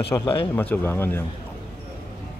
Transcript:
Saw hla em a chuvang aniang.